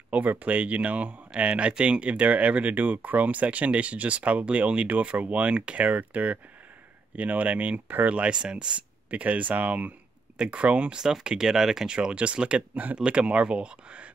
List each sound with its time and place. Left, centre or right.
0.1 s speech: right